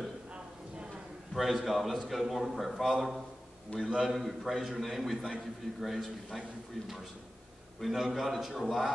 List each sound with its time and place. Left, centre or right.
1.3 s a man's voice: centre
3.7 s a man's voice: left
4.1 s a man's voice: centre
7.8 s a man's voice: centre